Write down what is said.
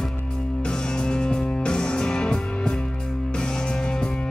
(no speech)